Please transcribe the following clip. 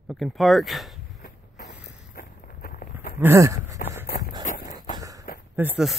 We can park. There's the